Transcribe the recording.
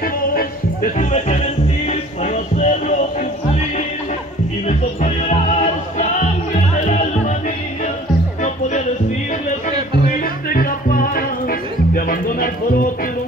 Te tuve que mentir para no hacerlo sufrir y me tocó llorar sangre del alma mía. No podía decirles que fuiste capaz de abandonar por otro.